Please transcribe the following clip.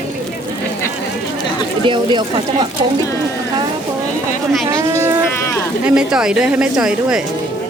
เดี๋ยวเดี๋ยวขอจังหวะโค้งนิดนึงครับผมขอบคุณครับให้แม่จ่อยด้วยให้แม่จ่อยด้วย